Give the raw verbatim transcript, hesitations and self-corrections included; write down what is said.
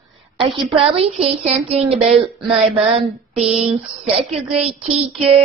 I should probably say something about my mom being such a great teacher.